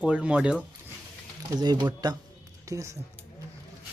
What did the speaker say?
Old model, এই যে এই বোর্ডটা, ঠিক আছে।